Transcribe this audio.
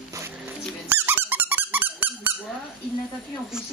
Steven Spielberg a la langue du bois, il n'a pas pu empêcher.